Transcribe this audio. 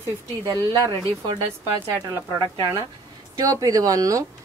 50. ഇതെല്ലാം ready for dispatch ആയിട്ടുള്ള product ആണ്. ടോപ്പ് ഇത് വന്നു.